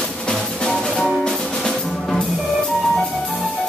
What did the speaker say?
(no speech)